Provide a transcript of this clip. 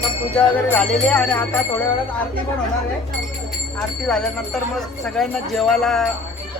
आता पूजा वगैरे झालेली आहे आणि आता थोड्या वेळात आरती पण होणार आहे. आरती झाल्यानंतर मग सगळ्यांना जेवायला.